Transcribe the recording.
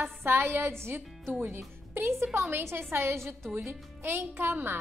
A saia de tule, principalmente as saias de tule em camada.